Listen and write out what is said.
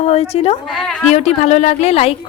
হয়েছিল। ভিডিওটি ভালো লাগলে লাইক।